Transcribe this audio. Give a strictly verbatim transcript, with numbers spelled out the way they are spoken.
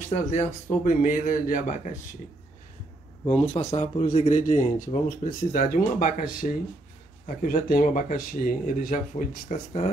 Trazer a sobremesa de abacaxi. Vamos passar por os ingredientes. Vamos precisar de um abacaxi. Aqui eu já tenho um abacaxi, ele já foi descascado.